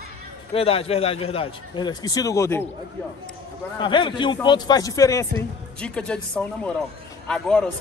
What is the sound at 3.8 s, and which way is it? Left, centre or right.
A woman's voice, centre.